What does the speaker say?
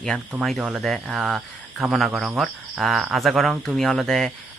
Iyan toma idu olode kamona gorongor. Aja gorong tumi olode.